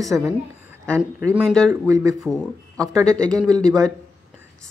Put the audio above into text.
7 and remainder will be 4. After that again we'll divide.